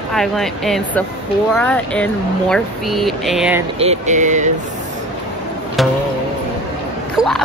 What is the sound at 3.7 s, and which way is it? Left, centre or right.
Speech, centre.